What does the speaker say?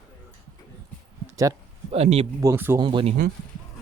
จัดอันนี้บวงสรวงบ่นี่หึ